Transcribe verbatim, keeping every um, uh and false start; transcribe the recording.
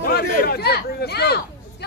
Body shot, Jeffrey. Let's go.